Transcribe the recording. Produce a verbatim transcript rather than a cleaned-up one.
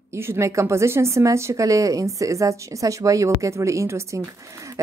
You should make composition symmetrically. In such, such way you will get really interesting.